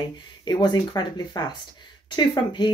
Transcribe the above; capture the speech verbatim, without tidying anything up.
It was incredibly fast. Two front pieces.